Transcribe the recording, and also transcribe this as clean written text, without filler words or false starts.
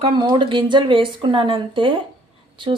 ఒక 3 గింజలు వేసుకున్నాను అంతే.